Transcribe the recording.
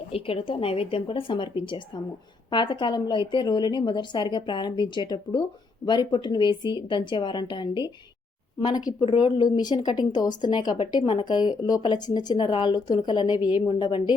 ఇక్కడతో నైవేద్యం కూడా సమర్పించేస్తాము. పాతకాలంలో అయితే రోలుని మొదటిసారిగా ప్రారంభించేటప్పుడు వరి పొట్టును వేసి దంచేవారంట అండి. మనకి ఇప్పుడు రోడ్లు మిషన్ కటింగ్తో వస్తున్నాయి కాబట్టి మనకు లోపల చిన్న చిన్న రాళ్ళు తునకలు అనేవి ఏమి ఉండవండి.